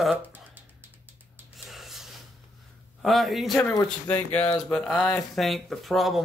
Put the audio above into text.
Up. You can tell me what you think, guys, but I think the problem